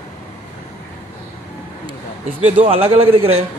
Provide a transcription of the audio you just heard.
इसमें दो अलग अलग दिख रहे हैं।